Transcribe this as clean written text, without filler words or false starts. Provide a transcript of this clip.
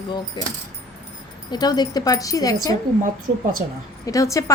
ওকে, এটাও দেখতে পাচ্ছি, দেখেন। আপু মাত্র 5 আনা। এটা হচ্ছে।